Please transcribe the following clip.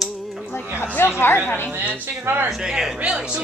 Like, real hard, honey. Man, shake it hard. Shake it. Really.